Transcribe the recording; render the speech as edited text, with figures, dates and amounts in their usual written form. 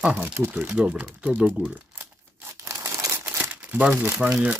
Aha, tutaj, dobra, to do góry. Bardzo fajnie.